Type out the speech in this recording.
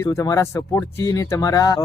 તો તમારા સપોર્ટથી અને તમારા.